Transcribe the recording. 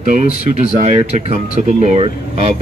Those who desire to come to the Lord of